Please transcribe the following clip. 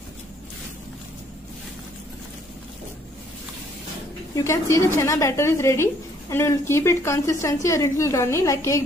You can see the chhena batter is ready, and we will keep it consistency a little runny like cake